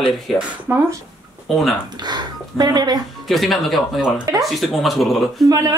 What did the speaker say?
Alergia. Vamos. Una. Espera, espera, espera. Que estoy mirando, ¿qué hago? Me da igual. Sí, estoy como más. Vale.